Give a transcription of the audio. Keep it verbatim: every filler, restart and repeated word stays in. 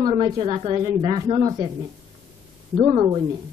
Murmăciu, dacă ajungi braș, nu nosesme. Dumă uime.